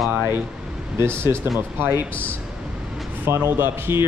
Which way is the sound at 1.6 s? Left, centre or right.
Right.